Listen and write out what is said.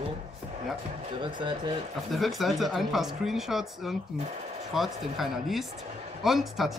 Ja. Auf der Rückseite. Auf der Rückseite ein paar Screenshots, irgendein Schrott, den keiner liest. Und tatsächlich.